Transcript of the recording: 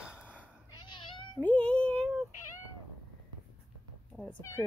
Meow. That is a pretty.